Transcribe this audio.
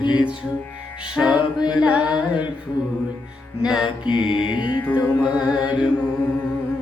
শাপলার ফুল নাকি তোমার মন?